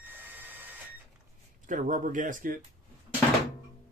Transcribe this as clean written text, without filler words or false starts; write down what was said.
It's got a rubber gasket.